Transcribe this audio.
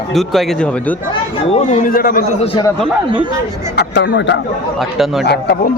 দুধ কয় কেজি হবে দুধ? দুধ উনি যেটা বলতেছে সেটা তো না, দুধ 8টা 9টা। 8টা 9টা। 8টা পর্যন্ত।